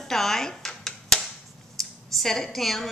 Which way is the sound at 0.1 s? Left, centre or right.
Centre.